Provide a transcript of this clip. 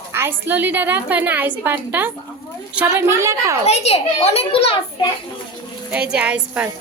আইস ললিটা রাখো না, আইস বারটা সবাই মিলে খাও। এই যে অনেকগুলো আছে। এই যে আইস বার।